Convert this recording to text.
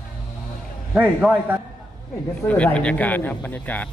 เฮ้ยร้อยตา ไม่จะซื้ออะไร เป็นบรรยากาศครับบรรยากาศ